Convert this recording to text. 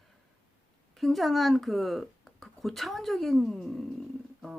굉장한 그 고차원적인